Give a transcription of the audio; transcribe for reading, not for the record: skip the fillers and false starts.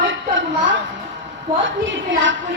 মা পত্নী রূপে লাভ।